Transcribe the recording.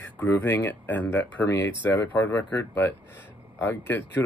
Grooving, and that permeates the other part of the record, but I get kudos.